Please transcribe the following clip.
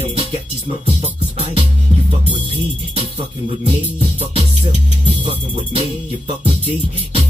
We got these motherfuckers fighting. You fuck with P, you fucking with me. You fuck with Silk, you fucking with me. You fuck with D, you